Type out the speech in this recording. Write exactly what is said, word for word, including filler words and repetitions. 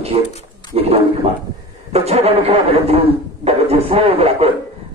Ye kinang khmat. Te chu kan khmat da jing da jing snow ko lakon.